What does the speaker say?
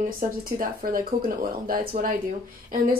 Substitute that for like coconut oil. That's what I do. And there's